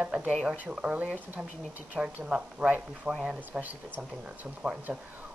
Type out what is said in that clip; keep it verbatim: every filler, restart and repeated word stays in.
Up a day or two earlier. Sometimes you need to charge them up right beforehand, especially if it's something that's important. So.